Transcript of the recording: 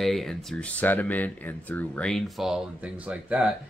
And through sediment and through rainfall and things like that.